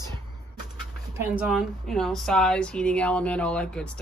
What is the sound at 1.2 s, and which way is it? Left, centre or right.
A woman's voice, centre.